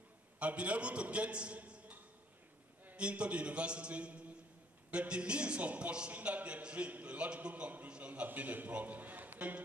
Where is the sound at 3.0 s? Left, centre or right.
Right.